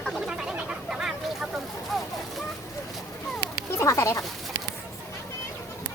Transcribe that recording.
ผู้ชายใส่ได้ไหมครับ แต่ว่ามีเขากลม มีใส่ห่อใส่ได้ครับ